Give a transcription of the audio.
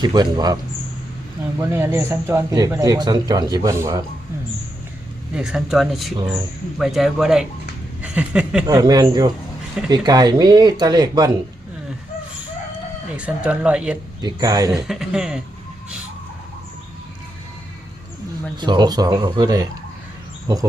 สิเบิ้ลบ่ครับ บ่แน่เลขสัญจรเป็น เลข ไปได้ เลขสัญจรสิเบิ้ลบ่ครับ เลขสัญจรนี่ชื่อ อ๋อ ไว้ใจบ่ได้ เออแม่นอยู่ปีกายมีแตะเลขเบิ้ล เออเลขสัญจร101 ปีกายนี่ มันจะ 22เอาคือได้ของผม